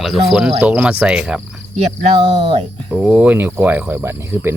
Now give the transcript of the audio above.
แล้วก็ฝนตกลงมาใส่ครับ เรียบร้อย โอ้ย นิ้วก้อยข่อยบัดนี้คือเป็น